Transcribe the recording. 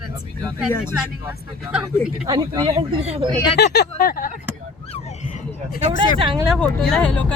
आणि प्रिया, एवढ्या चांगल्या फोटोला हे लोक.